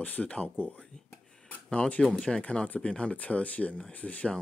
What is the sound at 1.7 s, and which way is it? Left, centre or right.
Speech, left.